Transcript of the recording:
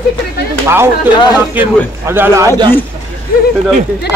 Tahu tuh Irfan Hakim, ada-ada aja.